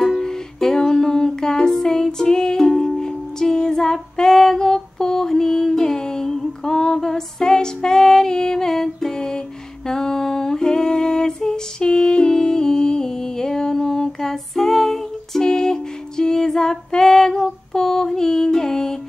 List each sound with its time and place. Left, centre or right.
0.2 s music: centre
9.8 s humming: centre
17.7 s mantra: centre